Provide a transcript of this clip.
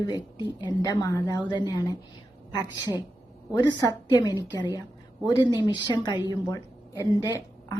വ്യക്തി എന്റെ മാതാവ് തന്നെയാണ്. പക്ഷേ ഒരു സത്യം എനിക്കറിയാം, ഒരു നിമിഷം കഴിയുമ്പോൾ എന്റെ